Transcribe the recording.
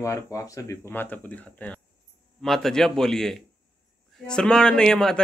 को आप सभी को माता को दिखाते हैं। माता जी आप बोलिए, शर्माना नहीं है माता।